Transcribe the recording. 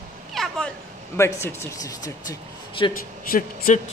क्या बोल? बैठ, sit sit sit sit sit sit sit sit.